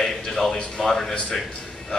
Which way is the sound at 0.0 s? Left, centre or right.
Centre.